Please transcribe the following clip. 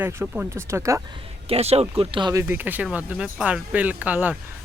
150 টাকা cash out করতে হবে বিকাশের মাধ্যমে। Purple colour.